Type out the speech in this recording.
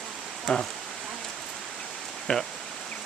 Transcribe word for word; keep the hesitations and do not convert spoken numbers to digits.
Uh-huh. Yeah.